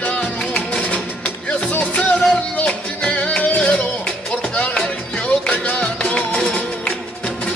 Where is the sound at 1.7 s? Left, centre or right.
Left.